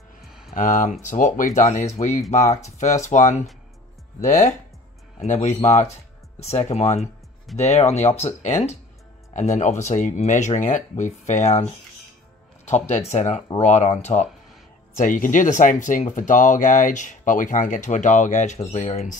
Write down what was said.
So what we've done is we've marked the first one there, and then we've marked the second one there on the opposite end. And then obviously measuring it, we found top dead center right on top. So you can do the same thing with a dial gauge, but we can't get to a dial gauge because we are in